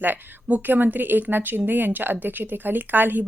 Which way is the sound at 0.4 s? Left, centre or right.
Right.